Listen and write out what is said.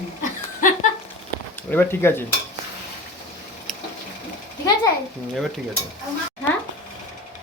এবার ঠিক আছে। ঠিক আছে। এবার ঠিক আছে। হ্যাঁ।